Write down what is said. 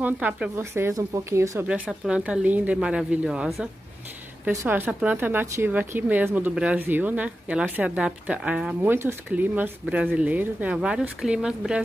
Contar para vocês um pouquinho sobre essa planta linda e maravilhosa. Pessoal, essa planta é nativa aqui mesmo do Brasil, né? Ela se adapta a muitos climas brasileiros, né? A vários climas brasileiros.